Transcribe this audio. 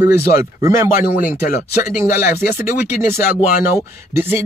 Be resolved. Remember New Link tell you certain things in life. So you see the wickedness I go on now. The